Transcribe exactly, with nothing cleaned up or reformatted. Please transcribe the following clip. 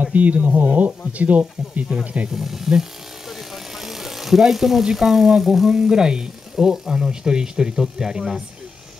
アピールの方を一度やっていただきたいと思いますね。フライトの時間はごふんぐらいをあの一人一人取ってあります。